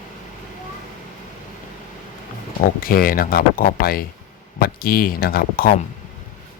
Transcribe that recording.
โอเคนะครับ ก็ไป บัตกี้นะครับคอม